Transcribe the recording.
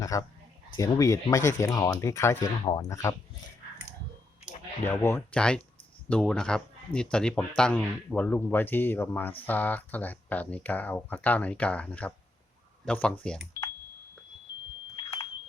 นะครับ เสียงหวีดไม่ใช่เสียงหอนที่คล้ายเสียงหอนนะครับ เดี๋ยวจะให้ ดูนะครับ นี่ตอนนี้ผมตั้ง volume ไว้ที่ประมาณสักเท่าไหร่8นาฬิกาเอา9นาฬิกานะครับ แล้วฟังเสียง